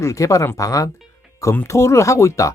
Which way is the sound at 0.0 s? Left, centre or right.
Left.